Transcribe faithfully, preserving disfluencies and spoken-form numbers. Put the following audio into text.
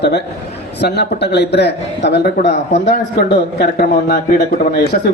ಸಣ್ಣ ಪುಟ್ಟಗಳಿದ್ರೆ ತಾವೆಲ್ಲರೂ ಕೂಡ ಹೊಂದಾಣಿಸಿಕೊಂಡು ಕಾರ್ಯಕ್ರಮವನ್ನ, ಕ್ರೀಡಾಕೂಟವನ್ನ ಯಶಸ್ವಿ.